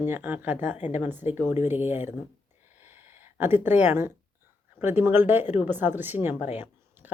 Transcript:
ആ കഥ എന്റെ മനസ്സിലേക്ക് ഓടി വരികയായിരുന്നു. അതിത്രയാണ്. പ്രതിമകളുടെ രൂപസാദൃശ്യം ഞാൻ പറയാം.